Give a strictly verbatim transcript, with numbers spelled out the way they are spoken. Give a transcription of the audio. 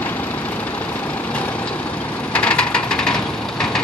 (no speech)